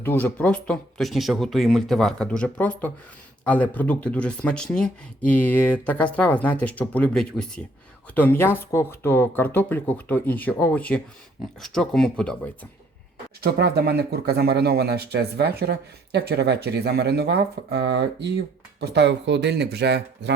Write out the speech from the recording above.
Дуже просто, точніше готує мультиварка дуже просто, але продукти дуже смачні і така страва, знаєте, що полюблять усі. Хто м'яско, хто картопельку, хто інші овочі, що кому подобається. Щоправда, в мене курка замаринована ще з вечора. Я вчора ввечері замаринував і поставив в холодильник вже зранку.